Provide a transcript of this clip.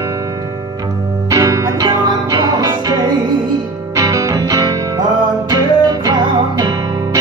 I know I'm gonna stay underground.